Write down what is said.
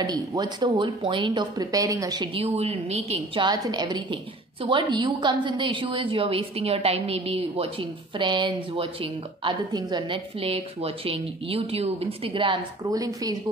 What's the whole point of preparing a schedule, making charts and everything? So what you comes in the issue is you're wasting your time maybe watching Friends, watching other things on Netflix, watching YouTube, Instagram, scrolling Facebook.